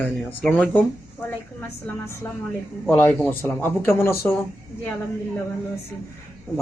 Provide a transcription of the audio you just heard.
আসসালামু আলাইকুম। ওয়ালাইকুম আসসালাম। আসসালামু আলাইকুম। ওয়ালাইকুম আসসালাম। আপু কেমন আছো? জি আলহামদুলিল্লাহ ভালো আছি।